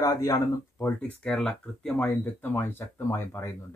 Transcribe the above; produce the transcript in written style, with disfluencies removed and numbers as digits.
പരാതിയാണെന്നും politics Kerala കൃത്യമായും വ്യക്തമായും ശക്തമായും പറയുന്നുണ്ട്.